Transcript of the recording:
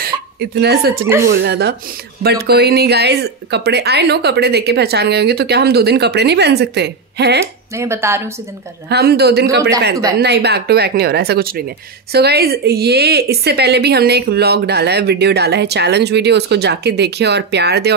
इतना सच नहीं बोलना था, बट कोई नहीं गाइज, कपड़े I know कपड़े देख के पहचान गए होंगे, तो क्या हम 2 दिन कपड़े नहीं पहन सकते हैं? नहीं बता रही हूँ, उसी दिन कर रहे हैं। हम 2 दिन कपड़े पहनते हैं, नहीं back to back नहीं हो रहा, ऐसा कुछ नहीं है। सो गाइज ये इससे पहले भी हमने एक व्लॉग डाला है, वीडियो डाला है, चैलेंज वीडियो, उसको जाके देखिए और प्यार दे।